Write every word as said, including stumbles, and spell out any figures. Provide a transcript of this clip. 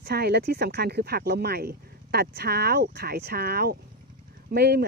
ใช่และที่สำคัญคือผักเราใหม่ ตัดเช้าขายเช้า ไม่เหมือน